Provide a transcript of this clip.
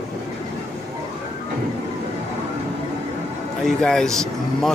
Now you guys must